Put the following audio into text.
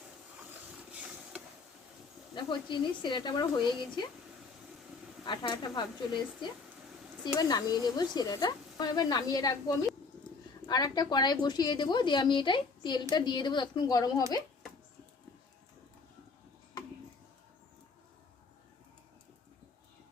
দেখো চিনির শিরাটা আমার হয়ে গেছে, আঠা আঠা ভাব চলে এসছে। এবার নামিয়ে নেব শিরাটা। এবার নামিয়ে রাখবো আমি। আর একটা কড়াই বসিয়ে দেবো, দিয়ে আমি এটাই তেলটা দিয়ে দেবো, ততক্ষণ গরম হবে।